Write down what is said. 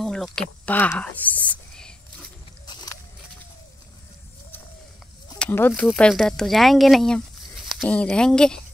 उन लोग के पास। बहुत धूप है, उधर तो जाएंगे नहीं हम, यहीं रहेंगे।